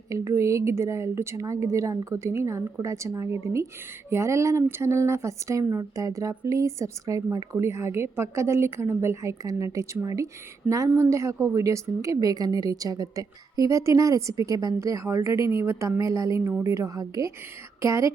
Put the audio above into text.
ಎಲ್ಲರೂ ಹೇಗಿದ್ದೀರಾ? ಎಲ್ಲರೂ ಚೆನ್ನಾಗಿದ್ದೀರಾ ಅನ್ಕೋತೀನಿ. ನಾನು ಕೂಡ ಚೆನ್ನಾಗಿದ್ದೀನಿ. ಯಾರೆಲ್ಲ ನಮ್ಮ ಚಾನಲ್ನ ಫಸ್ಟ್ ಟೈಮ್ ನೋಡ್ತಾ ಇದ್ದೀರಾ, ಪ್ಲೀಸ್ ಸಬ್ಸ್ಕ್ರೈಬ್ ಮಾಡ್ಕೊಳ್ಳಿ. ಹಾಗೆ ಪಕ್ಕದಲ್ಲಿ ಕಾಣೋ ಬೆಲ್ ಐಕಾನ್ನ ಟಚ್ ಮಾಡಿ. ನಾನು ಮುಂದೆ ಹಾಕೋ ವೀಡಿಯೋಸ್ ನಿಮಗೆ ಬೇಗನೆ ರೀಚ್ ಆಗುತ್ತೆ. ಇವತ್ತಿನ ರೆಸಿಪಿಗೆ ಬಂದರೆ, ಆಲ್ರೆಡಿ ನೀವು ತಮ್ಮೇಲಲ್ಲಿ ನೋಡಿರೋ ಹಾಗೆ ಕ್ಯಾರೆಟ್.